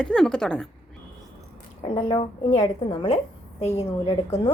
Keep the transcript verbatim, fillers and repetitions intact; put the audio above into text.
ഇത് നമുക്ക് തുടങ്ങാം. കണ്ടല്ലോ. ഇനി അടുത്ത് നമ്മൾ ഈ നൂലെടുക്കുന്നു.